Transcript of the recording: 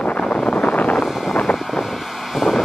(no speech)